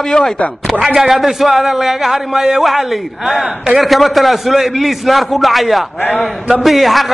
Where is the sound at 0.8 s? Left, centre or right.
Centre.